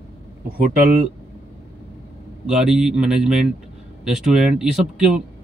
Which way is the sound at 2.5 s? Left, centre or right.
Centre.